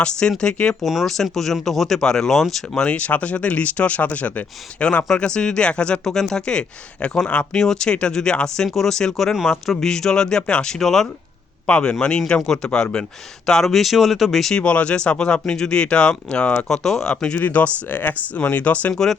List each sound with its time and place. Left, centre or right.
0.0 s speech: centre
0.9 s speech: centre
2.8 s speech: centre
14.5 s speech: centre
17.3 s speech: left